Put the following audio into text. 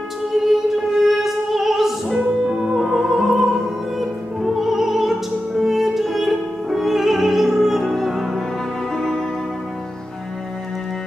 In dieser Sonne atmet den Erde.